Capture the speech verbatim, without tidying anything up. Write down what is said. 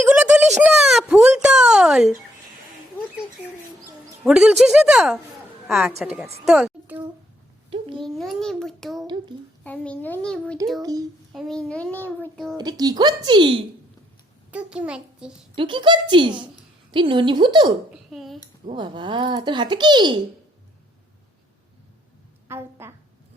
এগুলো তুলিস না, ফুল তোল। ঘুড়ি তুলছিস না তো? আচ্ছা ঠিক আছে, তোল। মিনুনি বুতু, মিনুনি বুতু, মিনুনি বুতু। এটা কি করছিস? টুকি মারছি। তুই কি করছিস? তুই ননি ভূতু? হ্যাঁ। ও বাবা, তোর হাতে কি? আলতা।